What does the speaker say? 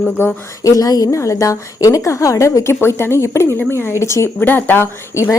சண்முகம், எல்லாம் என்னாலதான், எனக்காக அட வைக்க போய்த்தானே இப்படி நிலைமை ஆயிடுச்சு, விடாத்தா இவன்.